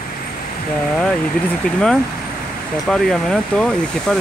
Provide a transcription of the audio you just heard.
자, 이 느린 속도지만, 자, 빠르게 하면은 또 이렇게 빠르.